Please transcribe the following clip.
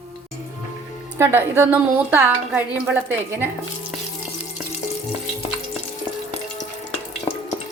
കേട്ടോ, ഇതൊന്ന് മൂത്ത കഴിയുമ്പോഴത്തേക്കിന്.